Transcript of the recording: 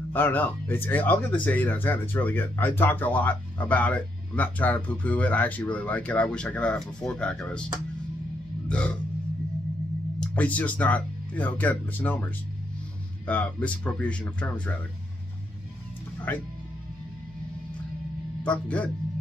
I don't know. I'll give this an 8 out of 10. It's really good. I talked a lot about it. I'm not trying to poo-poo it. I actually really like it. I wish I could have a 4-pack of this. It's just not, you know, again, misnomers. Misappropriation of terms, rather. All right. Fucking good.